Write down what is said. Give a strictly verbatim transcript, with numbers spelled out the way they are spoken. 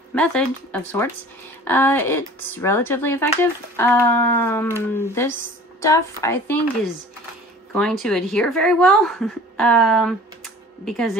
method of sorts. Uh, it's relatively effective. Um, this stuff, I think, is going to adhere very well um, because